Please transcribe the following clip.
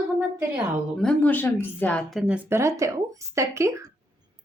Матеріалу ми можемо взяти, назбирати ось таких.